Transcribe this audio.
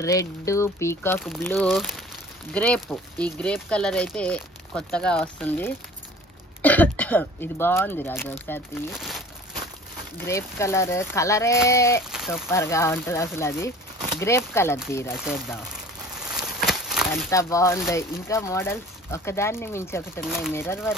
Red, peacock blue, grape. ఈ grape colour అయితే కొత్తగా వస్తుంది. ఇది బాగుంది రాజు, ఒకసారి తీయి. గ్రేప్ కలర్ కలరే సూపర్గా ఉంటుంది అసలు. అది గ్రేప్ కలర్ తీరా చూద్దాం ఎంత బాగుందో. ఇంకా మోడల్స్ ఒకదాన్ని మించి ఒకటి ఉన్నాయి. Mirror work.